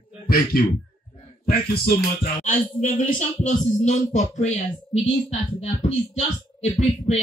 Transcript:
Thank you. Thank you so much. As Revolution Plus is known for prayers, we didn't start with that. Please, just a brief prayer.